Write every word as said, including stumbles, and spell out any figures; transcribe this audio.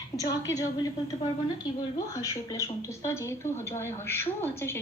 জকে জ বলে বলতে পারবো না, কি বলবো? হর্ষ প্লাস অন্তস্থ, যেহেতু জয় হর্ষ আছে।